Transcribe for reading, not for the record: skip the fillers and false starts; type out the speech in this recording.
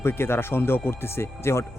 তারা সন্দেহ করতেছে যে।